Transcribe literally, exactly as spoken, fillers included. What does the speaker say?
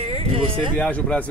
E você viaja o Brasil.